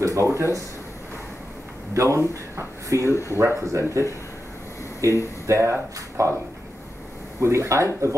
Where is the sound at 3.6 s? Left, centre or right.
Right.